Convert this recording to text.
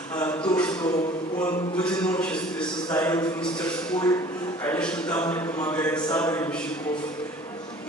То, что он в одиночестве создает в мастерской, конечно, там мне помогает Савва Ямщиков.